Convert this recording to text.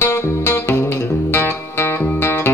(no speech)